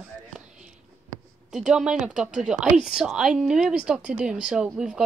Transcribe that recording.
The domain of Doctor Doom. I knew it was Doctor Doom, so we've got.